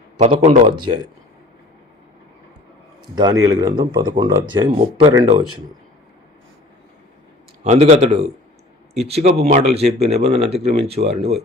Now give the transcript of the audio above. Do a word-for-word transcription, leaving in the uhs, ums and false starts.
పదకొండవ అధ్యాయం, దానియేలు గ్రంథం పదకొండవ అధ్యాయం ముప్పై రెండవ వచనం. అందుకతడు ఇచ్చికపు మాటలు చెప్పి నిబంధన అతిక్రమించి వారిని.